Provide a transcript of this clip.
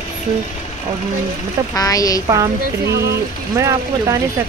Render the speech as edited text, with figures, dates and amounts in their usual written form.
मतलब हाँ, यही पाम ट्री, मैं आपको बता नहीं सकती।